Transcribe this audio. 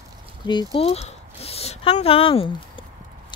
그리고 항상